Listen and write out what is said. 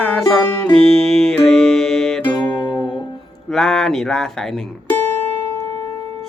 ซอนมีเรโด ลานี่ลาสายหนึ่ง